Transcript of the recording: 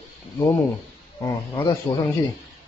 螺母哦，然后再锁上去。